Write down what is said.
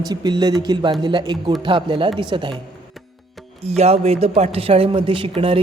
पिल्ल देखील बांधलेला एक गोठा आपल्याला दिसत आहे. या वेद पाठशाळेमध्ये शिकणारे.